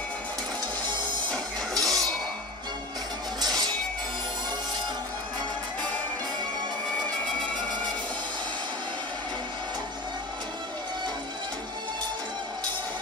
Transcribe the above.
(no speech)